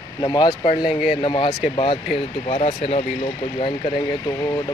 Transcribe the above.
नमाज़ पढ़ लेंगे, नमाज़ के बाद फिर दोबारा से ना वीलॉग को ज्वाइन करेंगे। तो।